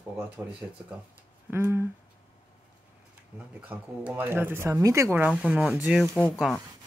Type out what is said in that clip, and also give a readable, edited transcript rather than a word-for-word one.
ここがトリセツか。うん。なんで韓国語まであるの？だってさ、見てごらん、この重厚感。